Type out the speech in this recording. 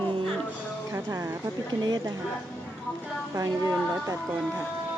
คาถาพระพิฆเนศนะคะ ปางยืน108กรค่ะ